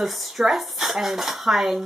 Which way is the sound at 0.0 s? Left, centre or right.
Centre.